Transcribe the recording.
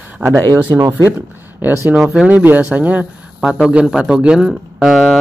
Ada eosinofil. Eosinofil ini biasanya patogen-patogen.